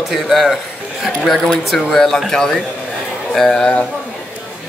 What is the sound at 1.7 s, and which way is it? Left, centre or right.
A man's voice, centre.